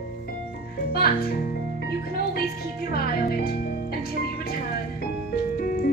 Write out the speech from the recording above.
But you can always keep your eye on it until you return.